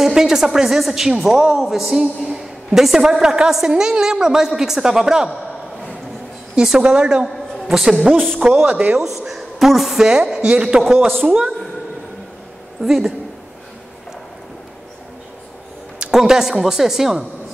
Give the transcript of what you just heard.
De repente essa presença te envolve assim. Daí você vai para casa, você nem lembra mais por que você estava bravo. Isso é o galardão. Você buscou a Deus por fé e Ele tocou a sua vida. Acontece com você, sim ou não?